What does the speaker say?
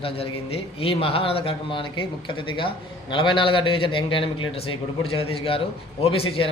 జరిగింది. ఈ మహానద కార్యక్రమానికి ముఖ్య అతిథిగా 44వ division young dynamic leader Shri Gudipudi Jagadish గారు, ఓబీసీ.